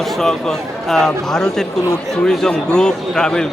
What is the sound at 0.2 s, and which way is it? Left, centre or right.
A man's voice, centre.